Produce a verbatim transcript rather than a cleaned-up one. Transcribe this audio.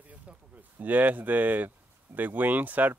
Yes, the, the wings are